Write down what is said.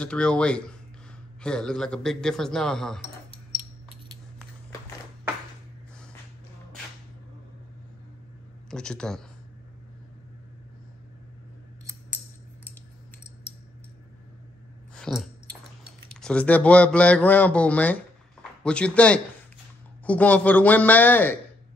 308. Yeah, look like a big difference now, huh? What you think? So this that boy Black Rambo, man. What you think? Who going for the win mag?